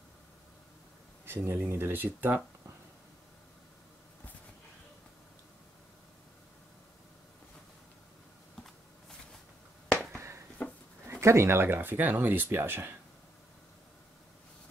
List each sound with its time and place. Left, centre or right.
1.2 s speech: right
10.1 s finger snapping: right
11.1 s speech: right